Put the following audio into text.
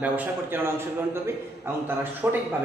ব্যবসা পরিচালনা অংশগ্রহণ করবে এবং তারা সঠিকভাবে।